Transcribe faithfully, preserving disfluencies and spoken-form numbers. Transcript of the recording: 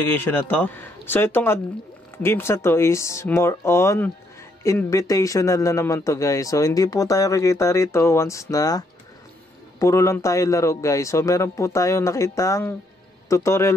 Application na to. So itong ad games na to is more on invitational na naman to, guys. So hindi po tayo kikita rito once na puro lang tayo laro, guys. So meron po tayong nakitang tutorial.